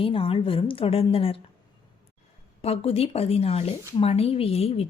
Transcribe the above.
நால்வரும் தொடர்ந்தனர். பகுதி 14. மனைவியை.